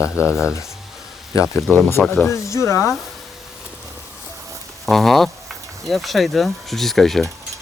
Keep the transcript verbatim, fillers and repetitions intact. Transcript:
Le, le, le. Ja pierdolę, masakra. A to jest dziura. Aha, Ja przejdę. Przyciskaj się.